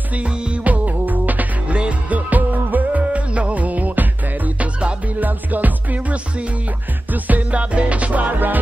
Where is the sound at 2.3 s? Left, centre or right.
Right.